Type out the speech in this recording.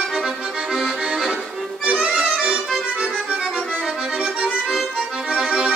(no speech)